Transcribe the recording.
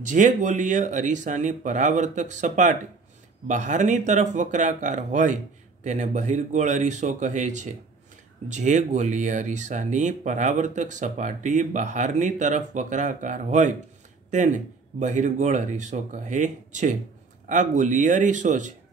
જે ગોલીય અરીસાની પરાવર્તક સપાટી બહારની તરફ વક્રાકાર હોય તેને બહિર્ગોળ અરીસો કહે છે. જે ગોલીય અરીસાની પરાવર્તક સપાટી બહારની તરફ વક્રાકાર હોય તેને બહિર્ગોળ અરીસો કહે છે. આ ગોલીય અરીસો છે.